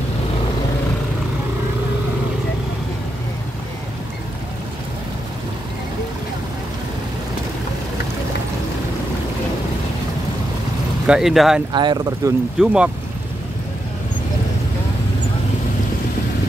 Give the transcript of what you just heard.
Keindahan air terjun Jumog.